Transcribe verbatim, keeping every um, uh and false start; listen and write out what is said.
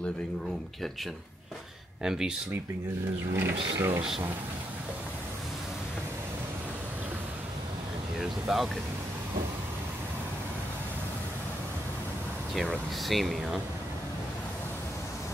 Living room, kitchen. Envy's sleeping in his room still, so. And here's the balcony. Can't really see me, huh?